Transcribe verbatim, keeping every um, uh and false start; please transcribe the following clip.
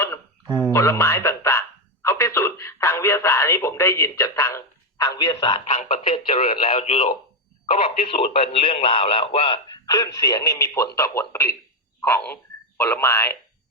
น ผลไม้ต่างๆเขาพิสูจน์ทางวิทยาศาสตร์อันนี้ผมได้ยินจากทางทางวิทยาศาสตร์ทางประเทศเจริญแล้วยุโรปก็บอกพิสูจน์เป็นเรื่องราวแล้วว่าคลื่นเสียงเนี่ยมีผลต่อผลผลิตของผลไม้